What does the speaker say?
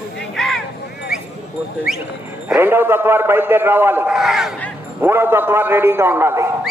రెండవ జత వారు బయలుదేరి రావాలి. మూడవ జత వారు రెడీగా ఉండాలి.